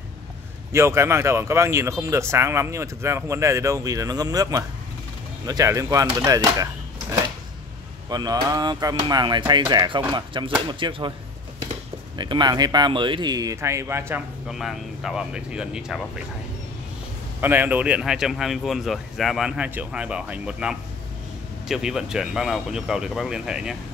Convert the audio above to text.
Nhiều cái màng tạo ẩm các bác nhìn nó không được sáng lắm, nhưng mà thực ra nó không vấn đề gì đâu, vì là nó ngâm nước mà, nó chả liên quan vấn đề gì cả. Đấy. Còn nó cái màng này thay rẻ không mà, 150 một chiếc thôi. Đấy, cái màng HEPA mới thì thay 300, còn màng tạo ẩm đấy thì gần như chả bao phải thay. Con này em đấu điện 220V rồi, giá bán 2,2 triệu, bảo hành 1 năm, chưa phí vận chuyển. Bác nào có nhu cầu thì các bác liên hệ nhé.